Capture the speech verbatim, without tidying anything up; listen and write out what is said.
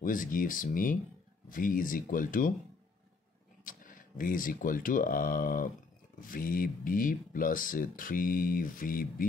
Which gives me V is equal to V is equal to V B plus three V B.